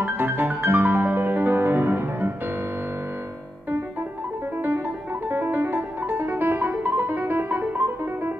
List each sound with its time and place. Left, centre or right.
0.0 s music: right
5.3 s music: right